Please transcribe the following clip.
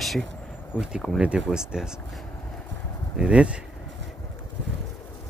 Și uite cum le devastează. Vedeți?